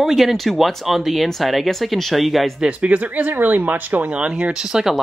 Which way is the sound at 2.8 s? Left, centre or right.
Right.